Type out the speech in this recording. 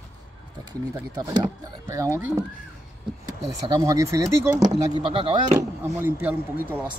Esta esquinita aquí está pegada. Ya le pegamos aquí. Ya le sacamos aquí el filetico. Ven aquí para acá, caballero. Vamos a limpiar un poquito la basura.